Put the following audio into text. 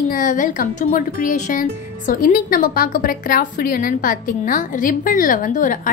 Welcome to Motu Creation. So இன்றைக்கி நம்ம பார்க்க போகிற கிராஃப்ட் வீடியோ என்னென்னு பார்த்தீங்கன்னா, ரிப்பனில் வந்து ஒரு